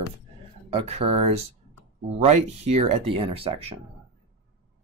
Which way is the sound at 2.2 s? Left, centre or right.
Right.